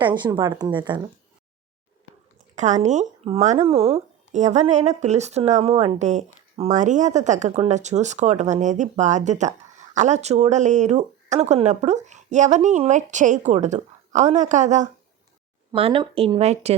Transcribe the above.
Tension పడుతుంది తను. కానీ మనము ఎవరినైనా పిలుస్తున్నాము అంటే మర్యాద తగ్గకుండా చూసుకోవడం అనేది బాధ్యత. అలా చూడలేరు అనుకున్నప్పుడు ఎవరిని ఇన్వైట్ చేయకూడదు, అవునా కాదా? మనం ఇన్వైట్.